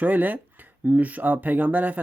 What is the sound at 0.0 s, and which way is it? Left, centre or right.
Speech, right.